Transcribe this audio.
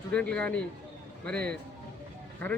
స్టూడెంట్లు కానీ మరి కరెంట్.